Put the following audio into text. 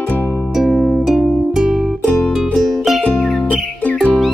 (no speech)